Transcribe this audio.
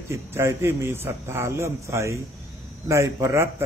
จิตใจที่มีศรัทธาเลื่อมใส ในพระรัต